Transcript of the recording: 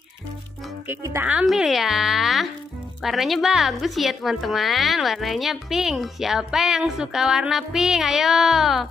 Oke, kita ambil ya. Warnanya bagus ya teman-teman, warnanya pink. Siapa yang suka warna pink? Ayo.